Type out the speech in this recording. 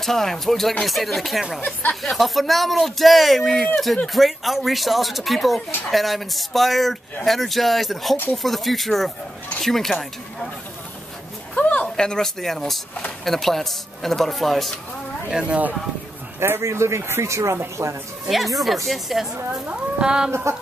Times. What would you like me to say to the camera? A phenomenal day. We did great outreach to all sorts of people, and I'm inspired, energized, and hopeful for the future of humankind. Cool. And the rest of the animals, and the plants, and the butterflies, and every living creature on the planet and the universe. Yes.